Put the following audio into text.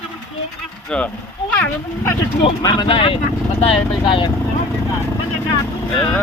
เออ เพราะว่ามันน่าจะโค้ง ไม่มันได้ไปไกล บรรยากาศ เออ